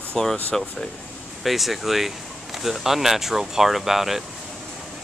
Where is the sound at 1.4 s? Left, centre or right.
Centre.